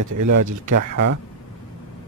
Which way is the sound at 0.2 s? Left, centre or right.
Right.